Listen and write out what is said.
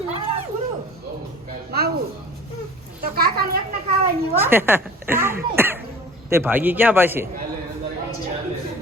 માવું તો કાકાને એકને ખાવાની હો. તે ભાગી ક્યાં પાછી?